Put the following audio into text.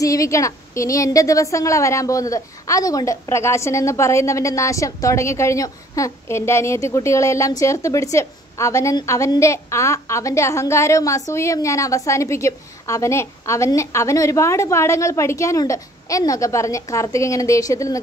ജീവിക്കണം. ഇനി എന്റെ ദിവസങ്ങളാണ് വരാൻ പോകുന്നത്. അതുകൊണ്ട് പ്രകാശൻ എന്ന് പറയുന്നവന്റെ നാശം തുടങ്ങിക്കഴിഞ്ഞു. എന്റെ അനിയത്തി കുട്ടികളെല്ലാം ചേർത്ത് പിടിച്ച് അവന്റെ അഹങ്കാരവും അസൂയയും ഞാൻ അവസാനിപ്പിക്കും. അവനൊരുപാട് പാഠങ്ങൾ പഠിക്കാനുണ്ട് എന്നൊക്കെ പറഞ്ഞ് കാർത്തിക് ഇങ്ങനെ ദേഷ്യത്തിൽ.